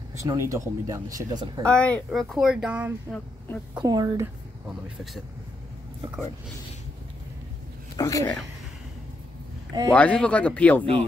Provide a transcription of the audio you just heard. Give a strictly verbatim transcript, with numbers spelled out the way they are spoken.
There's no need to hold me down. This shit doesn't hurt. Alright, record, Dom. Re- record. Hold on, let me fix it. Record. Okay. Why does this look like a P O V? No.